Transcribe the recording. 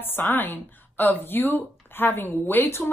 Sign of you having way too